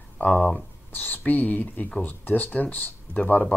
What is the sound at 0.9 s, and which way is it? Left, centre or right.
Speech, left.